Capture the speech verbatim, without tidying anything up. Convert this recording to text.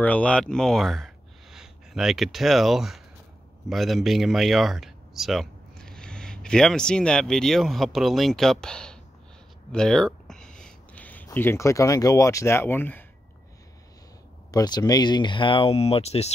Were a lot more, and I could tell by them being in my yard. So if you haven't seen that video, I'll put a link up there. You can click on it and go watch that one. But it's amazing how much they